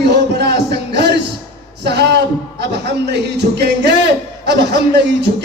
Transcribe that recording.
हो बड़ा संघर्ष साहब, अब हम नहीं झुकेंगे, अब हम नहीं झुकेंगे.